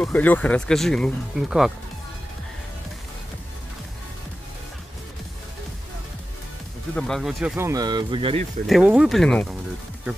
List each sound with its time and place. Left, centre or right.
0.0 s speech: centre
7.0 s speech: centre; by 8.5 s right
8.6 s speech: centre